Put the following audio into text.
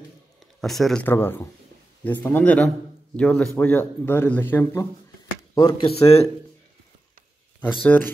hacer el trabajo. De esta manera yo les voy a dar el ejemplo porque sé hacer.